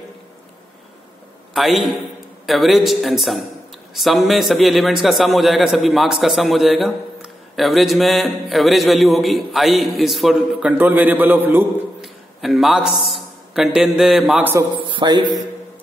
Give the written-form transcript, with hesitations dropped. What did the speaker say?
I, average and sum. Sum में सभी elements का सम हो जाएगा, सभी मार्क्स का सम हो जाएगा। एवरेज में एवरेज वैल्यू होगी। I is for control variable of loop and marks contain the marks of 5।